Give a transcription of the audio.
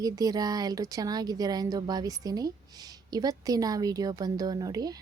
ಹೇಗಿದ್ದೀರಾ? ಎಲ್ಲರೂ ಚೆನ್ನಾಗಿದ್ದೀರಾ ಎಂದು ಭಾವಿಸ್ತೀನಿ. ಇವತ್ತಿನ ವಿಡಿಯೋ ಬಂದು ನೋಡಿ.